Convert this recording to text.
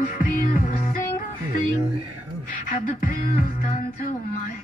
Feel a single thing. Have the pills done to my.